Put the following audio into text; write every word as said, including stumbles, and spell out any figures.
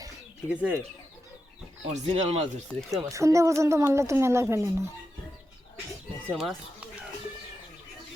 ঠিক আছে, অরিজিনাল মাছ ধরছি, দেখছো মাছ? সন্ধ্যে পর্যন্ত মারলে তো মেলা ফেলে না। দেখছো মাছ?